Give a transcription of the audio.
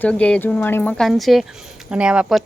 જગ્યાએ જૂનવાણી મકાન છે અને આવા.